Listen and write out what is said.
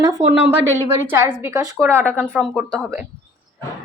Phone number, delivery charge বিকাশ করে order confirm করতে হবে।